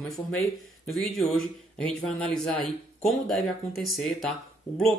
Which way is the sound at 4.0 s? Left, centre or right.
Centre.